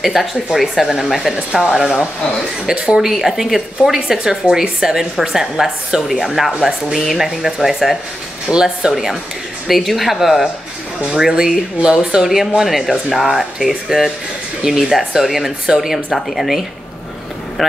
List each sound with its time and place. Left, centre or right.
0.0 s a woman's voice: centre
3.0 s a woman's voice: centre
11.0 s a woman's voice: centre